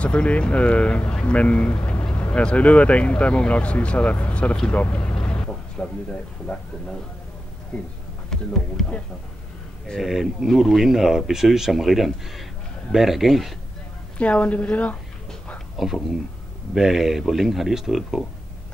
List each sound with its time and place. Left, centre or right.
0.0 s speech: left
4.6 s a sound: left
6.4 s speech: left
8.3 s speech: centre
10.0 s speech: centre
10.5 s speech: centre
14.1 s speech: left
15.8 s speech: centre